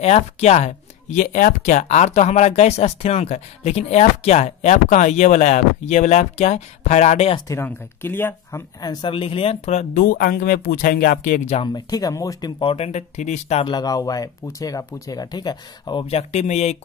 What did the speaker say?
F क्या है, ये एफ क्या है, आर तो हमारा गैस स्थिरांक है, लेकिन एफ क्या है, एफ कहाँ है, ये वाला एफ, ये वाला एफ क्या है, फैराडे स्थिरांक है। क्लियर, हम आंसर लिख लिए, थोड़ा 2 अंक में पूछेंगे आपके एग्जाम में, ठीक है। मोस्ट इंपॉर्टेंट है, 3 स्टार लगा हुआ है, पूछेगा पूछेगा, ठीक है। ऑब्जेक्टिव में ये।